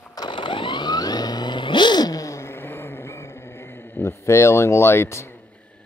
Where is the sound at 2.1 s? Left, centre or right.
Left.